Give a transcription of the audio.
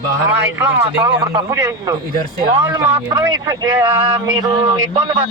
మా ఇస్లాం మతంలో ఒకడు తప్పు చేసిండు, వాళ్ళు మాత్రమే మీరు ఇబ్బంది.